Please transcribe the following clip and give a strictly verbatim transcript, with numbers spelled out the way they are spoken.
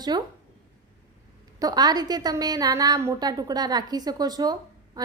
તો આ રીતે તમે નાના મોટા ટુકડા રાખી શકો છો.